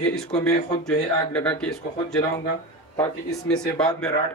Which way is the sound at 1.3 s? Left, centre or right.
Centre.